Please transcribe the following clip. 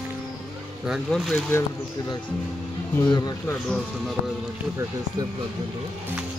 Bank వాళ్ళు pay చేయాలి 50 lakhs, 15 లక్షలు అడ్వాన్స్, 65 లక్షలు కట్టేస్తే ఇప్పుడు అర్జెంటు.